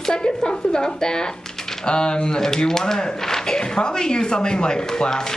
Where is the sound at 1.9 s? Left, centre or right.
Left.